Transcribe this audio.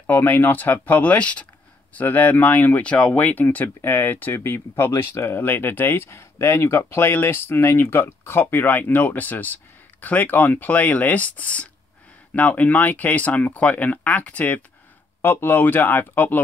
or may not have published. So they're mine, which are waiting to be published at a later date. Then you've got playlists, and then you've got copyright notices. Click on playlists. Now, in my case, I'm quite an active uploader. I've uploaded